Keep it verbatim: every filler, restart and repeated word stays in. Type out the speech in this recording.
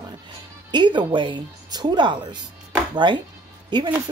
Either way, two dollars, right? Even if